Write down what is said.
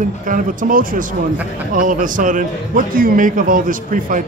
Kind of a tumultuous one all of a sudden. What do you make of all this pre-fight